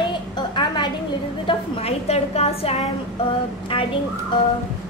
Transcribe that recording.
I'm adding little bit of my tadka, so I am adding.